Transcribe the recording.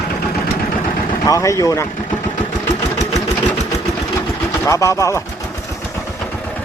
เอาให้อยู่นะ เบาเบาเบาเบา